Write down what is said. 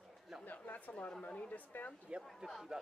No. No, that's a lot of money to spend. Yep, 50 bucks.